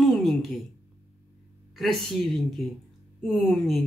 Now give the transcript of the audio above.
Умненький, красивенький, умненький.